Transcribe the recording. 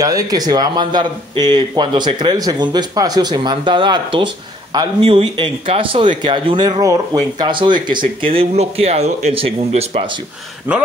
De que se va a mandar, cuando se cree el segundo espacio, se manda datos al MIUI en caso de que haya un error o en caso de que se quede bloqueado el segundo espacio. No lo